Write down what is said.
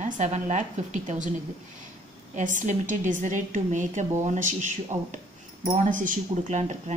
7,50,000 இது. S Limited decided to make a bonus issue out. Bonus issue கொடுக்கலான் இருக்கிறாங்க.